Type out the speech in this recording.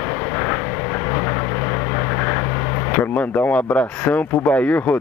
Quero mandar um abração pro Bahir.